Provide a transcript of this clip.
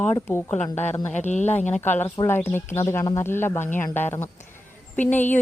പൂക്കളുണ്ടായിരുന്നു. എല്ലാം ഇങ്ങനെ കളർഫുള്ളായിട്ട് നിൽക്കുന്നത് കാണാൻ നല്ല ഭംഗിയുണ്ടായിരുന്നു. പിന്നെ ഈ